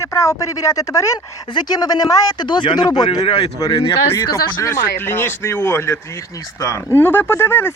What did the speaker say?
Право перевіряти тварин, з якими ви не маєте досвіду Я не роботи. перевіряю тварин, я приїхав, Сказав, що подивився немає права. клінічний огляд, їхній стан. Ну ви подивилися.